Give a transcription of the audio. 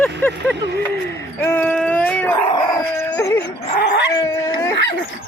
เอ้ยลูกเอ้ยเอ้ย